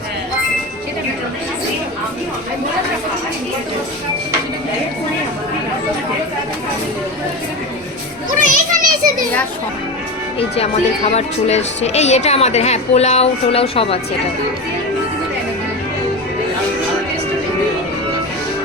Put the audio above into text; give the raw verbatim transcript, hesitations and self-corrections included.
পুরো এখানে এসে এই যে আমাদের খাবার চলে এসেছে। এই এটা আমাদের, হ্যাঁ, পোলাও টোলাও সব আছে এটা।